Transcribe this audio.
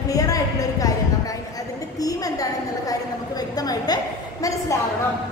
Clear ആയിട്ടുള്ള ഒരു കാര്യം, നമ്മുടെ അതിന്റെ തീം എന്താണെന്നുള്ള കാര്യം നമുക്ക് വ്യക്തമായിട്ട് മനസ്സിലാവണം.